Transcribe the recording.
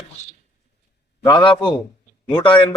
దాదాపు 180.